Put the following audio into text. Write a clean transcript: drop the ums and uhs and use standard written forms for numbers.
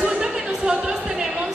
Resulta que nosotros tenemos